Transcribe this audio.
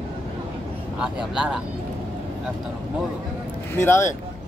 Hace hablar hasta los mudos. Mira, ve.